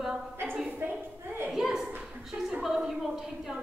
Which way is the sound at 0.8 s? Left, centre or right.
Right.